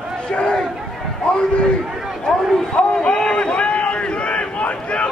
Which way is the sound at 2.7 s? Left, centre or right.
Left.